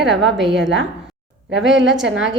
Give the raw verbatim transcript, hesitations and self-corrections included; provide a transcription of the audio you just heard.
ರವೆ ಬೇಯಲ್ಲ. ರವೆ ಎಲ್ಲ ಚೆನ್ನಾಗಿ.